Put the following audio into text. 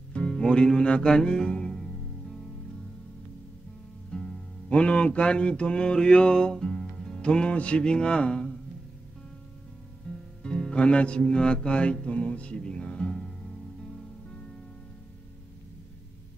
森の中にほのかに灯るよ灯火が、悲しみの赤い灯火が。